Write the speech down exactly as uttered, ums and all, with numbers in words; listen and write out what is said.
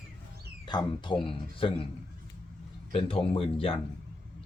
ทำธงซึ่ง เป็นธงหมื่นยัน